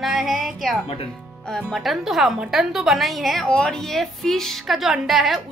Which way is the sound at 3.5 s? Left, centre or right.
Centre.